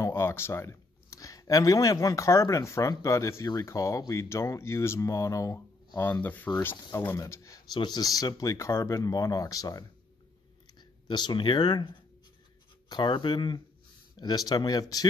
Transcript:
Monoxide. And we only have one carbon in front, but if you recall, we don't use mono on the first element. So it's just simply carbon monoxide. This one here, carbon, this time we have two.